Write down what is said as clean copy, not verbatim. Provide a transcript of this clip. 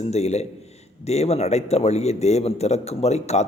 சிந்தையிலே தேவன் அடைத்த வழியை தேவன் திறக்கும் வரை.